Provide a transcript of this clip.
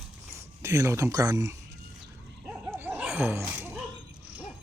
ที่เราทำการ